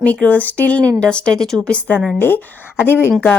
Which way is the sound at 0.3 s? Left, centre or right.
Left.